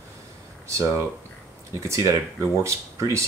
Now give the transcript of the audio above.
So you can see that it works pretty